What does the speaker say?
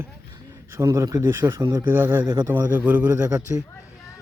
সুন্দর একটি দৃশ্য, সুন্দর একটি জায়গায় দেখো, তোমাদেরকে ঘুরে ঘুরে দেখাচ্ছি।